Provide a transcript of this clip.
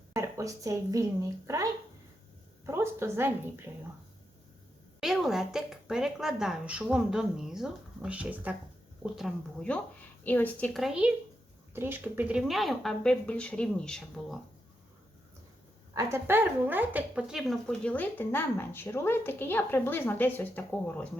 Тепер ось цей вільний край просто заліплюю. І рулетик перекладаю швом донизу, ось щось так утрамбую. І ось ці краї трішки підрівняю, аби більш рівніше було. А тепер рулетик потрібно поділити на менші рулетики. Я приблизно десь ось такого розміру.